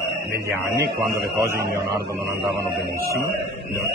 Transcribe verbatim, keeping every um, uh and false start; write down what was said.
Negli anni, quando le cose in Leonardo non andavano benissimo.